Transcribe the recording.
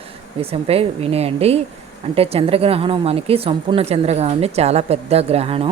విషయంపై వినేయండి. అంటే చంద్రగ్రహణం మనకి సంపూర్ణ చంద్రగ్రహణం చాలా పెద్ద గ్రహణం.